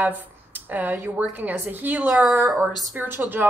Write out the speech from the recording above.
You're working as a healer or a spiritual job.